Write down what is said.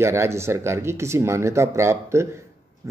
या राज्य सरकार की किसी मान्यता प्राप्त।